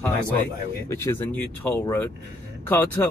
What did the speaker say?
Highway, which is a new toll road. Koj thawj.